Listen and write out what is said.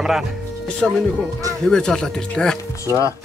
Иса миний хүү хэвээ залаад ирлээ. За.